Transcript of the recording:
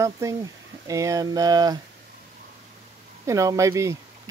Something, and you know, maybe